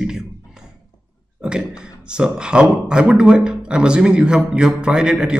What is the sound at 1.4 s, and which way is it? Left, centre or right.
Speech, centre.